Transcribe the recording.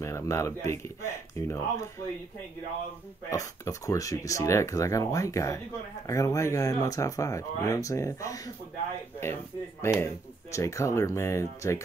Man, I'm not a bigot, you know. Obviously, you can't get all of it from fat. Of course you can see that because I got a white guy. I got a white guy in my top five. You know what I'm saying? And man, Jay Cutler, man, Jay.